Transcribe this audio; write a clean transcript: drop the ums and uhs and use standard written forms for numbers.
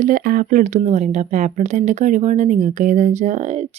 Apple എടുത്തു എന്ന് പറയുന്നുണ്ട്. അപ്പോൾ ആപ്പിൾ എടുത്ത് എന്റെ കഴിവാണ്, നിങ്ങൾക്ക് ഏതാണെന്ന് വെച്ചാൽ.